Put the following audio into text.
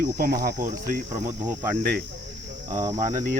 उपमहापौर श्री प्रमोद भाऊ पांडे, माननीय.